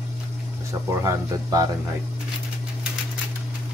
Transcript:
Nasa 400 Fahrenheit.